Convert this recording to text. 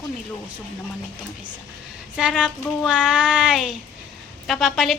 Nilusob naman itong isa. Sarap buhay. Kapapalit.